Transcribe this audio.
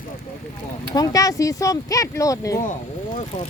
ของเจ้าสีส้มแจ๊ดโลดนี่ โอ้ยขอบ